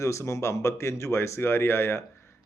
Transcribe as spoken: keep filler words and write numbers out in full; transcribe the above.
ദിവസം മുമ്പ് അമ്പത്തിയഞ്ച് വയസ്സുകാരിയായ.